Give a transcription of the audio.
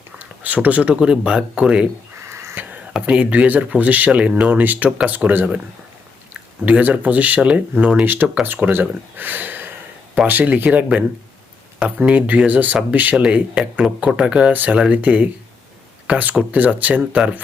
ছোট ছোট করে ভাগ করে আপনি এই 2025 সালে নন স্টপ কাজ করে যাবেন। 2025 সালে নন স্টপ কাজ করে যাবেন। পাশে লিখে রাখবেন, আপনি 2026 সালে 1 লক্ষ টাকা স্যালারিতে কাজ করতে যাচ্ছেন, তার।